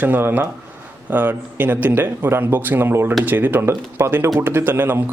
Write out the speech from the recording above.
എന്ന് പറയുന്ന ഇനത്തിന്റെ ഒരു അൺബോക്സിങ് നമ്മൾ ഓൾറെഡി ചെയ്തിട്ടുണ്ട്. അപ്പോൾ അതിന്റെ കൂട്ടത്തിൽ തന്നെ നമുക്ക്